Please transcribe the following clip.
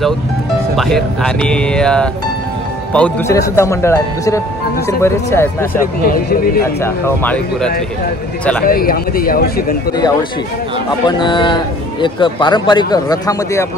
जाऊ बाहेर आणि पाहू दुसरे सुद्धा मंडळ आहेत, दुसरे दुसरे बरेचसे आहेत ना. अच्छा, हो, माळीपुरातले हे. चला. यामध्ये यावर्षी गणपती यावर्षी आपण एक पारंपरिक रथामध्ये.